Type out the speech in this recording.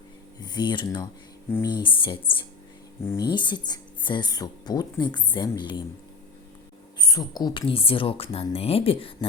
Вірно, місяць. Місяць – це супутник Землі. Сукупність зірок на небі.